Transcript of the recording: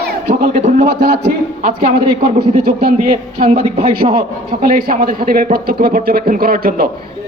সকলকে ধন্যবাদ জানাচ্ছি আজকে আমাদের এই কর্মসূচিতে যোগদান দিয়ে সাংবাদিক ভাই সহ সকলে এসে আমাদের সাথে প্রত্যক্ষভাবে পর্যবেক্ষণ করার জন্য।